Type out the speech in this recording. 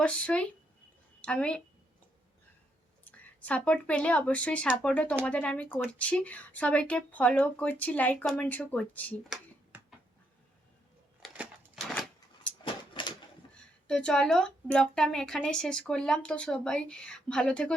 অবশ্যই আমি সাপোর্ট পেলে অবশ্যই সাপোর্টও তোমাদের আমি করছি, সবাইকে ফলো করছি, লাইক কমেন্টসও করছি। তো চলো ব্লগটা আমি এখানেই শেষ করলাম। তো সবাই ভালো থেকো।